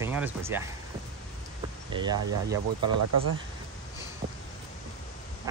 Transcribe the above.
Señores, pues ya voy para la casa.